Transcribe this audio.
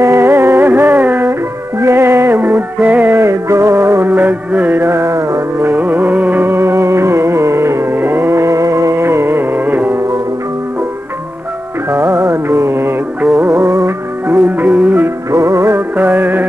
हैं ये मुझे दो नजराने। खाने को मिली ठोकर।